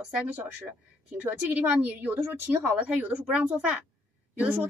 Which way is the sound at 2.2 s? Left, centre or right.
Centre.